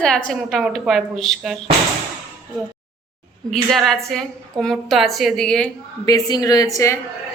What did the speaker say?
আছে মোটামুটি পয় পরিষ্কার। গিজার আছে, কোমর তো আছে, এদিকে বেসিং রয়েছে।